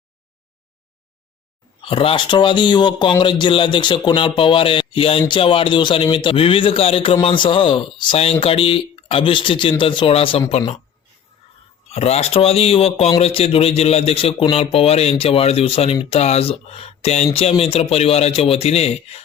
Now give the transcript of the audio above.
राष्ट्रवादी युवक काँग्रेस जिल्हाध्यक्ष कुणाल पवार यांच्या वाढदिवसानिमित्त विविध कार्यक्रमांसह सायंकाळी अभिष्ट चिंतन सोहळा संपन्न. राष्ट्रवादी युवक काँग्रेसचे धुळे जिल्हाध्यक्ष कुणाल पवार यांच्या वाढदिवसानिमित्त आज त्यांच्या मित्रपरिवाराच्या वतीने.